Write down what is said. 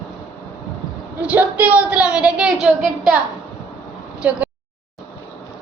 সত্যি বলছিলাম, এটা কি চোখেরটা? চোখের।